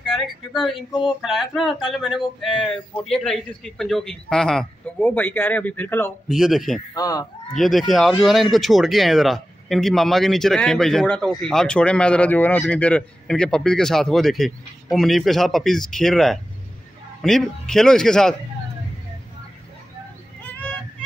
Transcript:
कह रहे क्योंकि इनको वो खिलाया था ना कल मैंने, वो बोटियाँ खिलाई थी इसकी पंजों की। हाँ हाँ। तो वो भाई कह रहे हैं अभी फिर खिलाओ। ये देखें। हाँ। ये देखें आप जो है ना इनको छोड़ के आए ज़रा, इनकी मामा के नीचे रखें भाई। आप छोड़ें, मैं ज़रा जो है ना उतनी देर इनके पपीज़ के साथ वो देखें, वो मुनीब के साथ पपीज़ खेल रहा है। मुनीब खेलो इसके साथ।